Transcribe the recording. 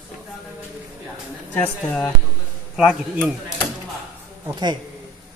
Just plug it in. Okay.